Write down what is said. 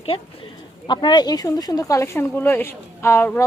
আপনারা এই সুন্দর সুন্দর কালেকশনগুলো।